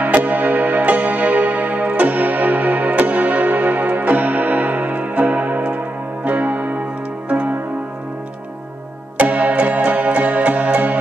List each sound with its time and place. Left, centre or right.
0.0 s music: right
7.2 s music: right
9.2 s music: right